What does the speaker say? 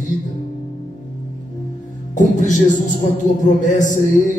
Vida. Cumpre, Jesus, com a tua promessa.